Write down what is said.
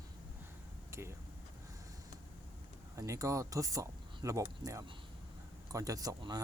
โอเค อันนี้ก็ทดสอบระบบนะครับ ก่อนจะส่งนะ